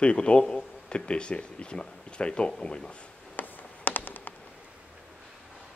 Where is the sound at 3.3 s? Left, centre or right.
Left.